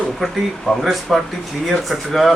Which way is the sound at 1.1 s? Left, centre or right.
Centre.